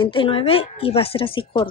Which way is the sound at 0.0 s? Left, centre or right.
Centre.